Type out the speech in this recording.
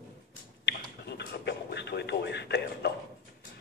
Soprattutto abbiamo questo Eto'o esterno.